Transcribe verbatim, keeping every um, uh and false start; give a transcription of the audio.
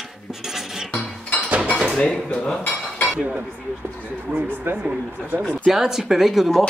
Die einzige Bewegung, die du machst,